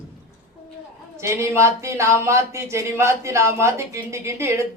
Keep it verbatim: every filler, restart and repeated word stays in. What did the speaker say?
Cheney மாத்தி நான் மாத்தி, செனி மாத்தி நான் மாத்தி, கிண்டி கிண்டி எடுத்து.